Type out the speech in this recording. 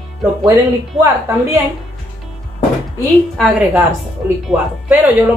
Lo pueden licuar también y agregárselo licuado, pero yo lo